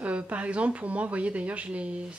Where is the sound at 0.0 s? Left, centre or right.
Right.